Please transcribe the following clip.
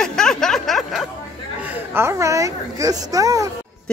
All right, good stuff.